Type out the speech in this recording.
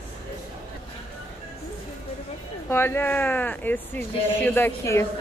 Olha esse vestido aqui.